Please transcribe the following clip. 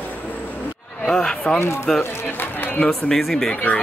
Found the most amazing bakery.